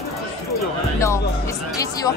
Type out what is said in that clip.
No, this is your.